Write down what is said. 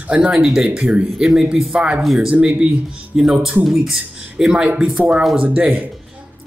a 90-day period. It may be 5 years. It may be, 2 weeks. It might be 4 hours a day.